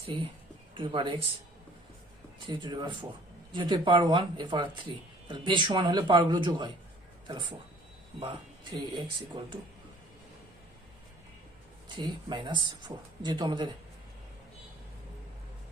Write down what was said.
Three to power x, three to power four। যেহেতু পাওয়ার one, এর power three, তাহলে base সমান হলে পাওয়ারগুলো যোগ হয়। তাহলে ফোর বা three x equal to three minus four। যেহেতু আমাদের।